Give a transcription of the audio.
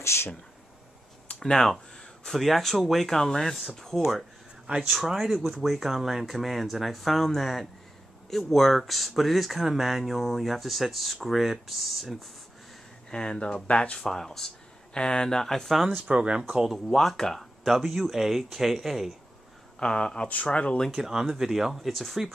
Now, for the actual Wake on LAN support, I tried it with Wake on LAN commands, and I found that it works, but it is kind of manual. You have to set scripts and batch files. And I found this program called Waka, W-A-K-A. I'll try to link it on the video. It's a free